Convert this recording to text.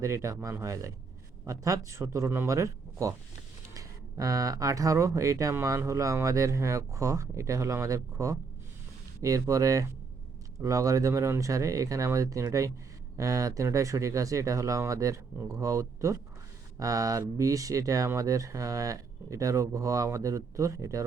এটা মান হয়ে যায়, অর্থাৎ 17 নম্বরের ক। 18 এটা মান হলো আমাদের খ, এটা হলো আমাদের খ। এরপরে লগারিদমের অনুসারে এখানে আমাদের তিনটাই সঠিক আছে, এটা হলো আমাদের ঘ উত্তর। আর 20 এটা আমাদের এটারও ঘ আমাদের উত্তর, এটারও।